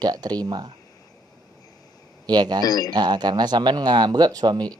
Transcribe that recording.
Terima. Iya kan? Nah, karena sampean menganggap suami.